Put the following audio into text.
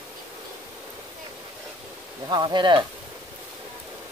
เดี๋ยวห้องมาเพ่เด้อ